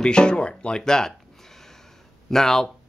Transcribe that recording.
Be short like that. Now,